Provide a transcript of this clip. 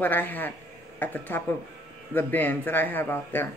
What I had at the top of the bins that I have out there.